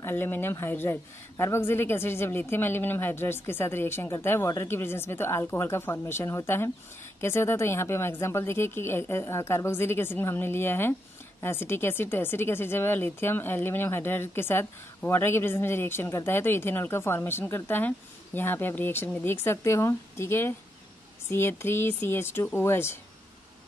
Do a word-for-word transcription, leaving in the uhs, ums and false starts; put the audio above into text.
Aluminium hydride. Carboxylic acid जब lithium aluminium hydride के साथ रिएक्शन करता है वाटर की प्रेजेंस में तो अल्कोहल का फॉर्मेशन होता है। कैसे होता है, तो यहाँ पे हम एग्जांपल देखिए कि कार्बोक्सिलिक एसिड में हमने लिया है एसिटिक एसिड, तो एसिटिक एसिड जब lithium aluminium hydride के साथ वाटर की प्रेजेंस में रिएक्शन करता है तो इथेनॉल का फॉर्मेशन करता है। यहाँ पे आप रिएक्शन में देख सकते हो, ठीक है, C A three C H two O H.